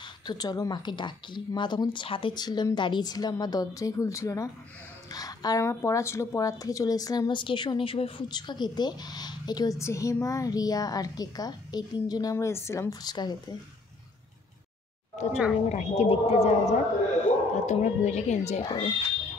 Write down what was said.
তো চলো মাকে ডাকি। মা তখন ছাদে ছিল, আমি দাঁড়িয়েছিলাম, মা দরজাই খুলছিল না। আর আমার পড়া ছিল, পড়ার থেকে চলে এসেছিলাম আমরা স্টেশনে সবাই ফুচকা খেতে। এটা হচ্ছে হেমা, রিয়া আর কেকা, এই তিনজনে আমরা এসেছিলাম ফুচকা খেতে। তো চলো এবার রাখিকে দেখতে যাওয়া যাক, আর তোমরা ভিডিওটাকে এনজয় করো।